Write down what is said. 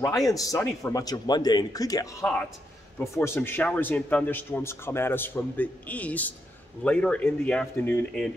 Dry and sunny for much of Monday, and it could get hot before some showers and thunderstorms come at us from the east later in the afternoon and